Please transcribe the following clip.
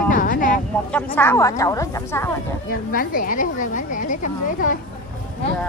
Nở nè. 160 hả? Chậu đó 160 hả chị? Bán rẻ đây, rồi bán rẻ lấy 150 thôi. Dạ.